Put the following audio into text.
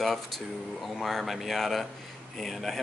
Stuff to Omar, my Miata, and I